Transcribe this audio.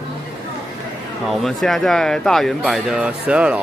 好，我们现在在大远百的12楼。